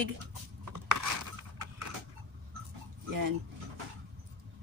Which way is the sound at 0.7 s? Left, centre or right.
Right.